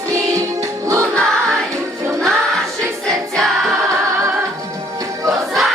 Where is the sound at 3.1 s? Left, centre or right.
Centre.